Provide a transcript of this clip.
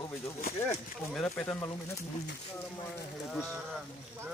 वो मेरा पैटर्न मालूम है ना तुमको?